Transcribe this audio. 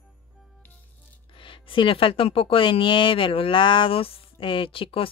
Si le falta un poco de nieve a los lados, chicos,